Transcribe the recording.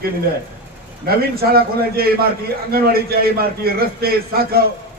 केलेली आहे. नवीन शाळा खोलायच्या इमारती, अंगणवाडीच्या इमारती, रस्ते, साखव.